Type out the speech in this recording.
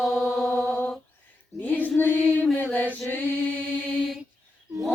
Між ними лежить.